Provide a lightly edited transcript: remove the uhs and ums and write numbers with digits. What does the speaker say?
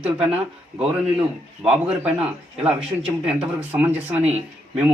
పైన, గౌరవనీయులు బాబు గారి పైన ఇలా విషయం చెమటం ఎంతవరకు సమంజసమని మేము.